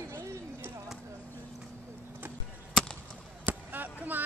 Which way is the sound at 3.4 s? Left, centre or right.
Right.